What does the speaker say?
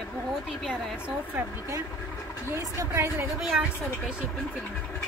बहुत ही प्यारा है, सॉफ्ट फैब्रिक है। ये इसका प्राइस रहेगा भाई 800 रुपये, शिपिंग फ्री।